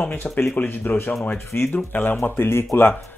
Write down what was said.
Normalmente a película de hidrogel não é de vidro, ela é uma película